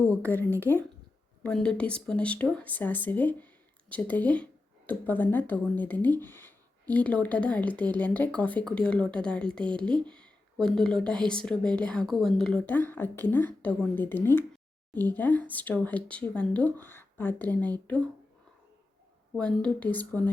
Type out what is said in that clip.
ಒಗ್ಗರಣೆಗೆ 1 ಟೀ ಸ್ಪೂನಷ್ಟು ಸಾಸಿವೆ ಜೊತೆಗೆ ತುಪ್ಪವನ್ನು ತಗೊಂಡಿದ್ದೀನಿ. ಈ ಲೋಟದ ಅಳತೆಯಲ್ಲಿ, ಅಂದರೆ ಕಾಫಿ ಕುಡಿಯೋ ಲೋಟದ ಅಳತೆಯಲ್ಲಿ 1 ಲೋಟ ಹೆಸರು ಬೇಳೆ ಹಾಗೂ 1 ಲೋಟ ಅಕ್ಕಿನ ತಗೊಂಡಿದ್ದೀನಿ. ಈಗ ಸ್ಟವ್ ಹಚ್ಚಿ ಒಂದು ಪಾತ್ರೆನ ಇಟ್ಟು 1 ಟೀ ಸ್ಪೂನ್.